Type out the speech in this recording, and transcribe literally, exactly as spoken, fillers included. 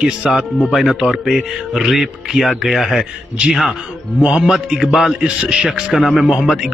के साथ मुबैना तौर पे रेप किया गया है। जी हाँ, मोहम्मद इकबाल इस शख्स का नाम है, मोहम्मद।